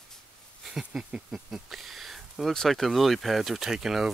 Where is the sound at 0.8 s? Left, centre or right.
Centre.